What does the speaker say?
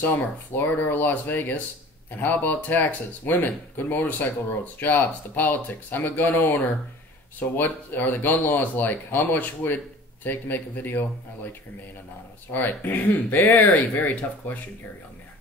Summer, Florida or Las Vegas? And how about taxes, women, good motorcycle roads, jobs, the politics? I'm a gun owner, so what are the gun laws like? How much would it take to make a video? I'd like to remain anonymous. All right, very, very tough question here, young man.